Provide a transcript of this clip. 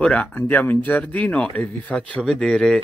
Ora andiamo in giardino e vi faccio vedere